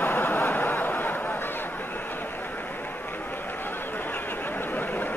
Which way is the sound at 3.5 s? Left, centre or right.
Left.